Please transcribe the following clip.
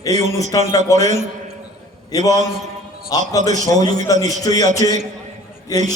এই অনুষ্ঠানটা করেন এবং আপনাদের সহযোগিতা নিশ্চয়ই আছে। এই।